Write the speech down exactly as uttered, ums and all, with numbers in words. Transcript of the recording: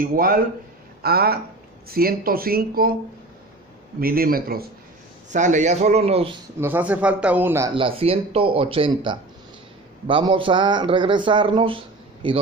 Igual a ciento cinco milímetros. Sale, ya solo nos, nos hace falta una, la ciento ochenta. Vamos a regresarnos.